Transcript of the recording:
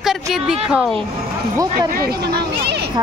करके दिखाओ, वो करके।